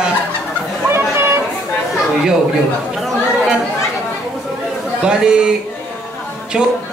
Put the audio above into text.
Yo, yo. Bali, Cho.